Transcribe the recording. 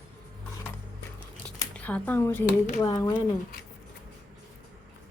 ขาตั้งมือถือวางไว้หนึ่ง